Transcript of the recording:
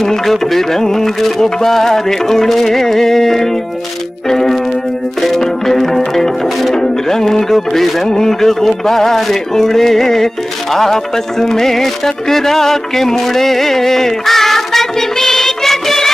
रंग बिरंग गुब्बारे उड़े, रंग बिरंग गुब्बारे उड़े, आपस में टकरा के मुड़े, आपस में टकरा।